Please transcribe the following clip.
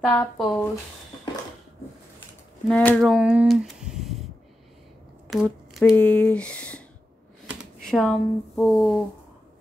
Tapos, merong toothpaste, shampoo.